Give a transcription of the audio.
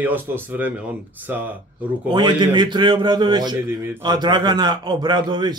Je ostao sve vreme, on sa rukovođenjem. On je Dimitrije Obradović, a Dragana Obradović.